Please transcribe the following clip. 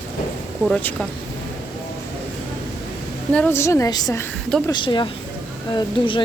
Курочка. Не розженешся. Добре, що я дуже.